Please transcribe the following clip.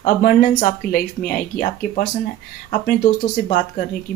Abundance आपकी life में आएगी। आपके पर्सन अपने दोस्तों से बात कर रहे हैं कि।